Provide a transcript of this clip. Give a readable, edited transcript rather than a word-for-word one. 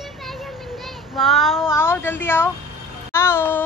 वाह, आओ जल्दी आओ आओ।